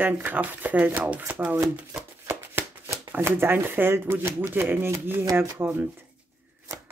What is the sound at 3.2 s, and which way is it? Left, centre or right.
Speech, right.